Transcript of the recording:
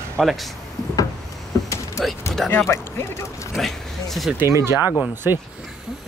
Alex. Ai, cuidado aí. Rapaz. Vem aqui. Não sei se ele tem medo de água, não sei.